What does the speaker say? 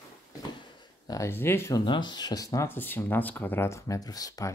А здесь у нас 16-17 квадратных метров спальни.